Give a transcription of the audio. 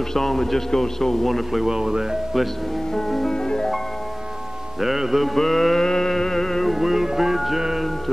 Song that just goes so wonderfully well with that. Listen. There the bear will be gentle.